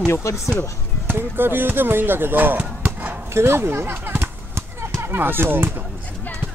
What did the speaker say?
にお借りすれば。喧嘩流でもいいんだけど、蹴れる？まあ当てずにってことですよね。